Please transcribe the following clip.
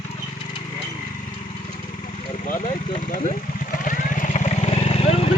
আর মা নাই, তোর মা নাই?